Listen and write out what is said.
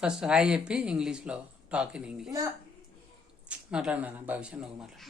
First hi చెప్పి ఇంగ్లీష్లో talk in English మాట్లాడినా. భవిష్యత్ నువ్వు మాట్లాడు.